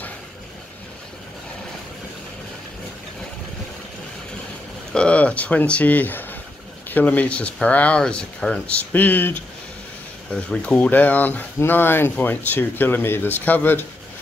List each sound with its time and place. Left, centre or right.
4.9 s speech: centre
10.3 s speech: centre